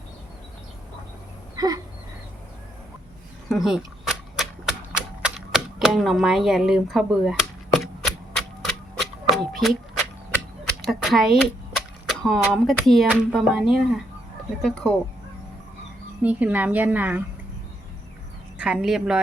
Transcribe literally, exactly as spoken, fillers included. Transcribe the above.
นี่ แกงหน่อไม้อย่าลืมข้าวเบื่อ นี่พริก ตะไคร้ หอมกระเทียมประมาณนี้นะคะ แล้วก็โขลก นี่คือน้ำย่านาง คั้นเรียบร้อย